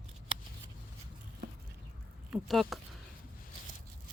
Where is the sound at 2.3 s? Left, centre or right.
Centre.